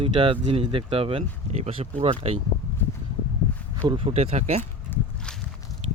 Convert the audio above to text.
দুইটা জিনিস দেখতে পাবেন, এই পাশে পুরোটাই ফুল ফুটে থাকে।